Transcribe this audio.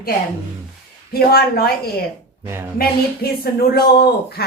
แก่น พี่อ้อนร้อยเอ็ด แม่ แม่นิดพิษณุโลกค่ะ